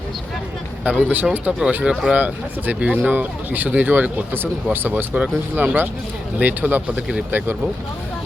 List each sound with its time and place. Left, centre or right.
0.9 s speech: right
1.8 s speech: centre
2.1 s speech: right
5.1 s speech: centre